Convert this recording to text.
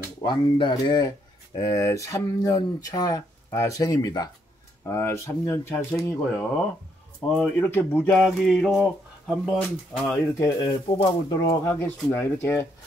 왕다레 3년차 생입니다. 3년차 생이고요. 이렇게 무작위로 한번 이렇게 뽑아보도록 하겠습니다. 이렇게.